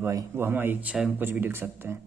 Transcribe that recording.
Y, वो हमारी इच्छा है, हम कुछ भी लिख सकते हैं।